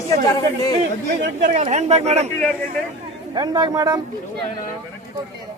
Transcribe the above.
జరగాలి. Hand bag madam, hand bag madam.